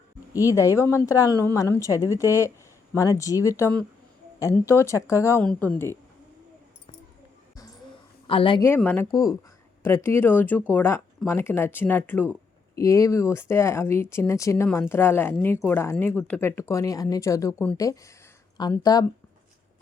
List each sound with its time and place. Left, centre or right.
0.3 s speech: centre
8.3 s speech: left